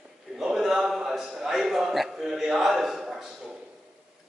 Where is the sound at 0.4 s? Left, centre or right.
Centre.